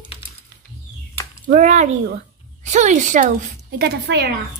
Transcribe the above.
Where are you? Show yourself. I got a fire axe.